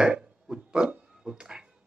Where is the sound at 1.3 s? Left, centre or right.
Right.